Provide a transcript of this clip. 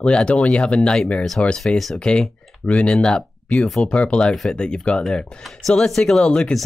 I don't want you having nightmares, Horseface, okay? Ruining that beautiful purple outfit that you've got there. So let's take a little look at